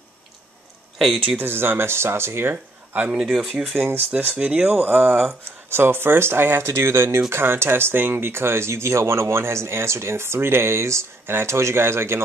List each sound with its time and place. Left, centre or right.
1.4 s speech: right
2.5 s a sound: right
3.3 s speech: centre
3.7 s speech: right
4.4 s speech: right
4.6 s speech: right
5.7 s speech: right